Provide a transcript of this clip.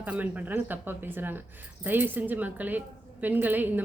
Comment பண்ணுறாங்க, தப்பாக பேசுகிறாங்க. தயவு செஞ்சு மக்களே, பெண்களை இந்த